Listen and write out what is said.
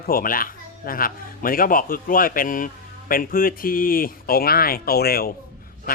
โผล่มาแล้วนะครับ เหมือนที่ก็บอกคือกล้วยเป็นพืชที่โตง่ายโตเร็วนะ